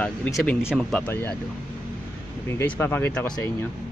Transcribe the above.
Ibig sabihin, hindi siya magpapalyado. Okay guys, papakita ko sa inyo.